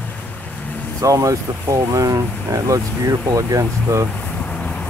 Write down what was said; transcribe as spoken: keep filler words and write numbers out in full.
It's almost a full moon, and it looks beautiful against the